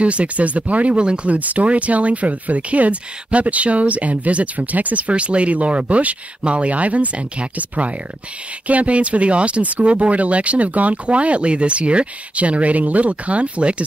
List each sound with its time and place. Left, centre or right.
0.0 s speech: right